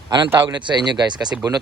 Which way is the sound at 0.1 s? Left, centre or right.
Centre.